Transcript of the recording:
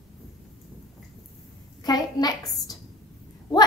Okay, next. What